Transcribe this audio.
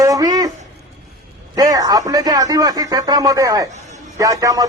24 जे आपले जे आदिवासी क्षेत्रामध्ये आहे त्याच्यामध्ये.